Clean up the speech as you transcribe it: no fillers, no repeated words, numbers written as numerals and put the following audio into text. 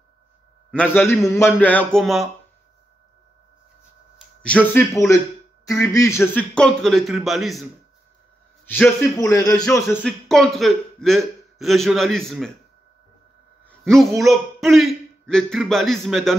Nazali Mungbandi Ayakoma. Je suis pour les tribus, je suis contre le tribalisme. Je suis pour les régions, je suis contre le régionalisme. Nous voulons plus le tribalisme dans